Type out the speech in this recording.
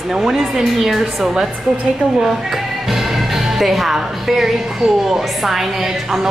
No one is in here, so let's go take a look. They have very cool signage on the